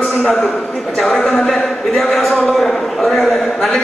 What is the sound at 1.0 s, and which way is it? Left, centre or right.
A man's voice, centre.